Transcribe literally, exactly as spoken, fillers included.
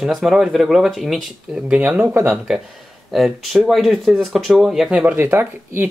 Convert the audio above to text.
Nasmarować, wyregulować i mieć genialną układankę. Czy Y J tutaj zaskoczyło? Jak najbardziej tak. I